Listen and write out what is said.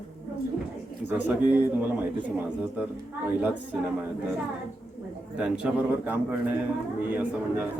जसं की तुम्हाला माहितीच आहे, माझा तर पहिलाच सिनेमा आहे, तर त्यांच्याबरोबर काम करणे मी असं म्हणजे असं.